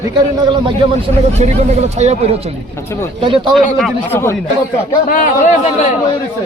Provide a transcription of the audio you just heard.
ভিখারি না গেলে মাইয়া মানুষের নাগাল ছেড়ে নাগালে ছাইয়া পড়ে চলি, তাহলে তাও এগুলো জিনিসটা করি না।